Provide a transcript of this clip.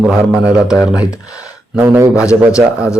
हार मानायला तयार नाहीत. नवनवे भाजपाच्या आज.